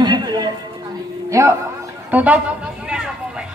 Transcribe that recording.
Yuk, tutup.